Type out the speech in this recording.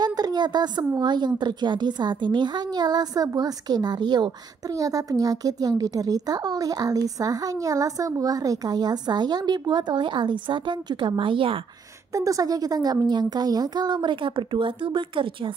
Dan ternyata semua yang terjadi saat ini hanyalah sebuah skenario. Ternyata penyakit yang diderita oleh Alisa hanyalah sebuah rekayasa yang dibuat oleh Alisa dan juga Maya. Tentu saja kita nggak menyangka ya kalau mereka berdua tuh bekerja.